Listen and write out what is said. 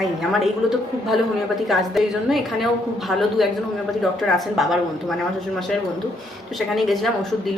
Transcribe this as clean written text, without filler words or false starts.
আমার এইগুলো তো খুব ভালো হোমিওপ্যাথি কাজ দেয়, এই জন্য এখানেও খুব ভালো দু একজন হোমিওপ্যাথি ডক্টর আছেন, বাবার বন্ধু, মানে আমার শ্বশুরমশাইয়ের বন্ধু। তো সেখানেই গেছিলাম, ওষুধ দিল।